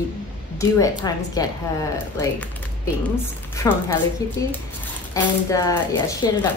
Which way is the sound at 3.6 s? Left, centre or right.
Centre.